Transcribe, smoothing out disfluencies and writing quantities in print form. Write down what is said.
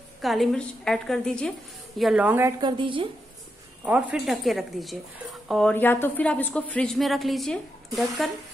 काली मिर्च ऐड कर दीजिए या लौंग ऐड कर दीजिए और फिर ढक के रख दीजिए। और या तो फिर आप इसको फ्रिज में रख लीजिए ढककर।